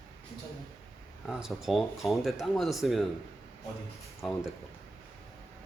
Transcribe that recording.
괜찮네. 아, 저 가운데 딱 맞았으면. 어디? 가운데 거.